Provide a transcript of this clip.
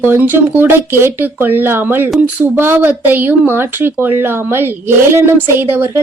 கொஞ்சம் கூட கேட்டுக் கொள்ளாமல் உன் சுபாவத்தையும் மாற்றிக் கொள்ளாமல் ஏளனம் செய்தவர்கள்.